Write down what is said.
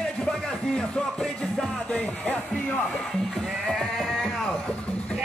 Devagarzinho, é só aprendizado, hein? É assim, ó. É.